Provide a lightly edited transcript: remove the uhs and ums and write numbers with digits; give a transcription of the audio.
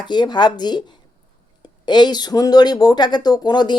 তাকিয়ে ভাবছি, এই সুন্দরী বউটাকে তো কোনো দিন।